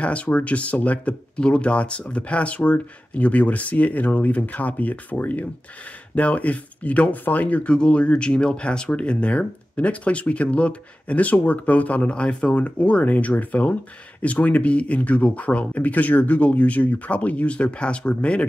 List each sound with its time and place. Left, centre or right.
0.0 s speech: left